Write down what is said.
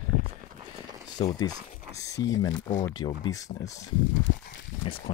So this Simen Audio business is